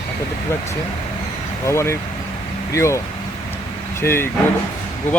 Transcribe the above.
আপনারা দেখতে পাচ্ছেন ভগবানের প্রিয় সেই।